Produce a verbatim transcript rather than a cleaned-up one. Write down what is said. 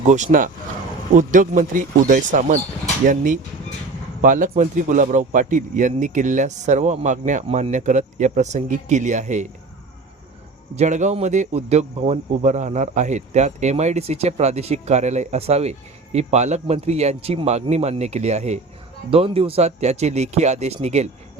घोषणा उद्योगमंत्री उदय सामंत यांनी पालकमंत्री गुलाबराव पाटील यांनी केलेल्या सर्व मागण्या मान्य करत या प्रसंगी केली आहे. जळगावमध्ये उद्योग भवन उभं राहणार आहे, त्यात M I D सीचे प्रादेशिक कार्यालय असावे ही पालकमंत्री यांची मागणी मान्य केली आहे. दोन दिवसात त्याचे लेखी आदेश निघेल.